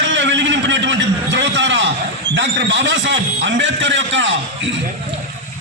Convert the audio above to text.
వెలుగు నింపినటువంటి ధృవతార డాక్టర్ బాబాసాహెబ్ అంబేద్కర్ యొక్క.